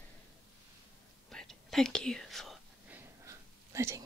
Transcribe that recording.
But thank you for letting.